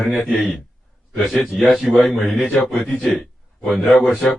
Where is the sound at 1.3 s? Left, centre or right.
Centre.